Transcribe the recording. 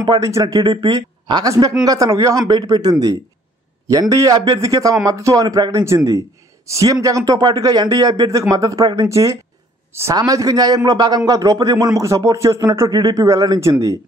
పాటించిన టీడీపీ ఆకస్మికంగా తన వ్యూహం బయటపెట్టింది. ఎన్డీఏ అభ్యర్థికి తమ మద్దతు అని ప్రకటించింది. సీఎం జగన్తో పాటుగా ఎన్డీఏ అభ్యర్థికి మద్దతు ప్రకటించి సామాజిక న్యాయంలో భాగంగా ద్రౌపది ముర్ముకు సపోర్ట్ చేస్తున్నట్లు టీడీపీ వెల్లడించింది.